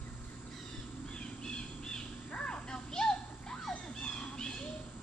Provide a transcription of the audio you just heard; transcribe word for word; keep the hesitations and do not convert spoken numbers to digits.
Girl, no, heel. Let's go. Good job, baby.